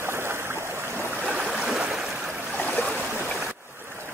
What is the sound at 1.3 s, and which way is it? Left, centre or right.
Stream, centre.